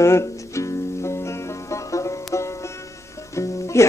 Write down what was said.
يا.